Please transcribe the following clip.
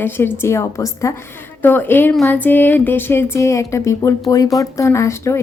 দেশের যে অবস্থা, তো এর মাঝে দেশের যে একটা বিপুল পরিবর্তন আসলো।